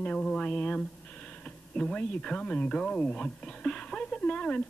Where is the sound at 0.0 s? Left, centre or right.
Left.